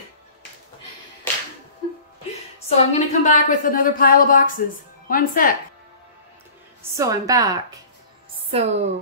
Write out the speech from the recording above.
So I'm gonna come back with another pile of boxes. One sec. So I'm back. So